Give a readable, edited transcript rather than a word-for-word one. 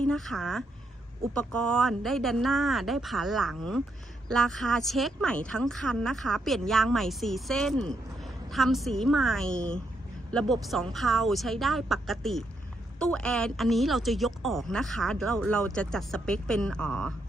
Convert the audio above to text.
นะคะ อุปกรณ์ได้ด้านหน้าได้ผาหลัง ราคาเช็คใหม่ทั้งคันนะคะ เปลี่ยนยางใหม่4เส้น ทำสีใหม่ ระบบ2เพลาใช้ได้ปกติ ตู้แอร์อันนี้เราจะยกออกนะคะ เราจะจัดสเปคเป็นอ๋อ